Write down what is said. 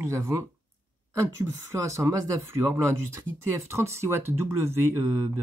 Nous avons un tube fluorescent Mazda Fluor blanc industrie TF 36 watts W.